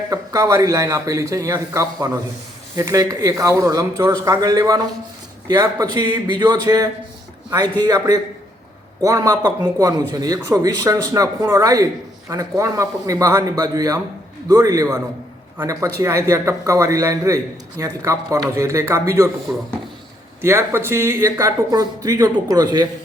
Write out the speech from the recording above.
ટપકાવાળી line આપેલી છે, અહીંયાથી કાપવાનો છે. એટલે એક આવડો લંબચોરસ કાગળ લેવાનો. ત્યાર પછી બીજો છે, અહીંથી આપણે કોણ માપક મૂકવાનું છે ને 120 અંશના ખૂણો રાખી અને કોણ માપકની બહારની બાજુએ આમ દોરી લેવાનો અને પછી અહીંથી આ ટપકાવાળી લાઈન રહી, અહીંયાથી કાપવાનો છે. એટલે એક આ બીજો ટુકડો. ત્યાર પછી એક આ ટુકડો, ત્રીજો ટુકડો છે.